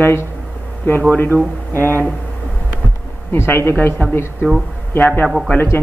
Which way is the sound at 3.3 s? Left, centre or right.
Left.